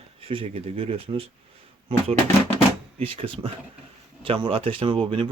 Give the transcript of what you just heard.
Şu şekilde görüyorsunuz. Motorun iç kısmı. Çamur ateşleme bobini.